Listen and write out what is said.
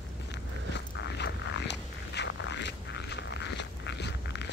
(no speech)